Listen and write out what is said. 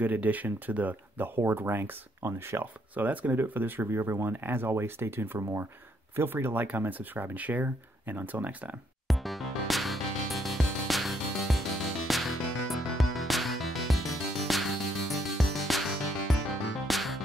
Good addition to the Horde ranks on the shelf. So that's going to do it for this review, everyone. As always, stay tuned for more. Feel free to like, comment, subscribe, and share. And until next time.